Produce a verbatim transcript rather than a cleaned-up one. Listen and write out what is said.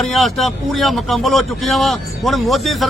اس ٹائم پوریاں مکمل ہو چکیاں وا۔ ہن مودی۔